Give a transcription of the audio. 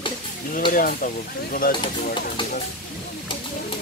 Без вариантов, в общем, задача была как бы, да?